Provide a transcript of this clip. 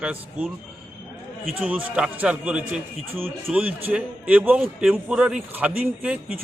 School কিছু structure করেছে, কিছু চলছে এবং টেম্পোরারি খাদিমকে কিছু।